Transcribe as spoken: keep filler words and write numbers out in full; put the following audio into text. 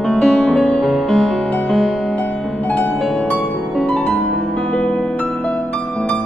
(no speech)